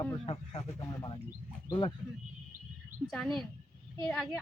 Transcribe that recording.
সাপে কামড়ে মারা গিয়েছে। দোলা সেন। জানেন, এর আগে।